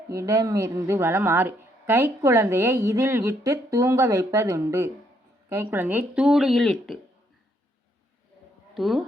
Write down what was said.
இடமிருந்து வலம் 6. கைக்குழந்தையை இதில் இட்டு தூங்க வைப்பதுண்டு. கைக்குழந்தையை தூளியில் இட்டு.